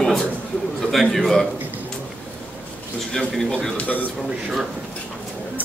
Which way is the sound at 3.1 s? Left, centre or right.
Centre.